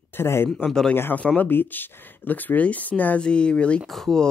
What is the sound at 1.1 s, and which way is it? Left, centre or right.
Speech, left.